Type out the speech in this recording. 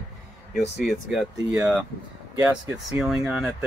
You'll see it's got the gasket sealing on it.